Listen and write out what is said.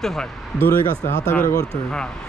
হয়, দূরে কাছে হাতা করে করতে হয়। হ্যাঁ।